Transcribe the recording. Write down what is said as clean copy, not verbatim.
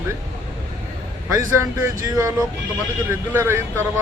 570 జీవోలో కొంతమందికి రెగ్యులర్ అయిన తర్వాత.